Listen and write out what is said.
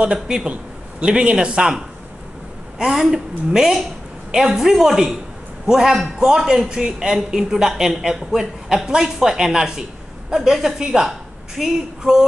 For the people living in Assam and make everybody who have got entry and into the who had applied for NRC. Now there's a figure, 3 crore.